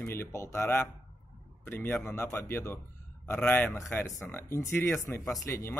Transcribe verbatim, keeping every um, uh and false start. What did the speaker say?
Или полтора примерно на победу Райана Харрисона. Интересный последний матч.